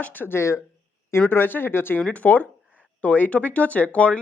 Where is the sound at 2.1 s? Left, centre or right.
Left.